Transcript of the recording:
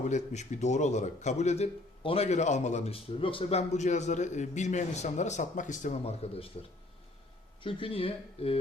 Etmiş bir doğru olarak kabul edip ona göre almalarını istiyorum. Yoksa ben bu cihazları bilmeyen insanlara satmak istemem arkadaşlar. Çünkü niye?